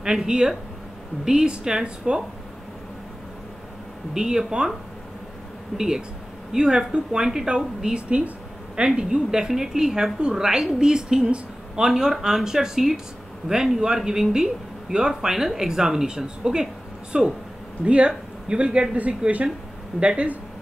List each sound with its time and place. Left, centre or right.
0.0 s speech: centre
4.1 s speech: centre
5.8 s speech: centre